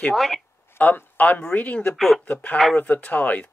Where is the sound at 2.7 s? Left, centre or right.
Left.